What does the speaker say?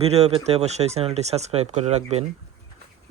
Video পেতে অবশ্যই চ্যানেলটি সাবস্ক্রাইব করে রাখবেন।